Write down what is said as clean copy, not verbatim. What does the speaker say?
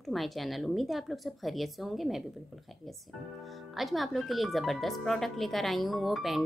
To my channel. उम्मीद है आप लोग सब खैरियत से होंगे। मैं भी बिल्कुल खैरियत से हूँ। आज मैं आप लोग के लिए एक ज़बरदस्त प्रोडक्ट लेकर आई हूँ, वो पेन।